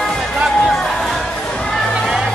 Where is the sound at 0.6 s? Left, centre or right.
Centre.